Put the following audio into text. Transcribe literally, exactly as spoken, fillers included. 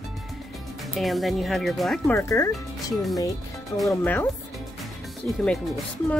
And then you have your black marker to make a little mouth. So you can make a little smile.